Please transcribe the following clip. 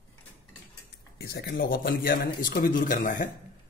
ये second lock open किया मैंने, इसको भी दूर करना है।